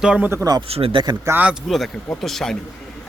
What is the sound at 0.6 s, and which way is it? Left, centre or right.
Speech, right.